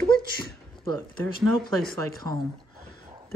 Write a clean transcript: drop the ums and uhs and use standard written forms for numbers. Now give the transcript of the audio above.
Which, look, there's no place like home.